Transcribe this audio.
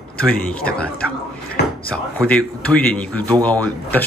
トイレに行きたくなった。さあ、ここでトイレに行く動画を出し